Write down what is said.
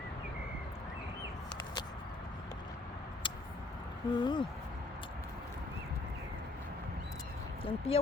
ยังเปรี้ยว